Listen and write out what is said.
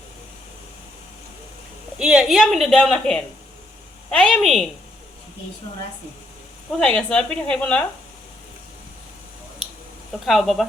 ইয়ামিনে দেও না কেন? এই ইয়ামিন কোথায় গেছে? আর পিঠা খাইবো না তো? খাও বাবা।